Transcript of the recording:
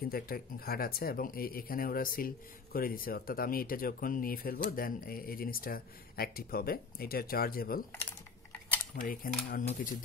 কিন্তু একটা ঘাট আছে এবং এখানে ওরা সিল করে দিছে, অর্থাৎ আমি এটা যখন নিয়ে ফেলবো দেন এই জিনিসটা অ্যাক্টিভ হবে। এটা চার্জেবল। আমার এখানে অন্য কিছু।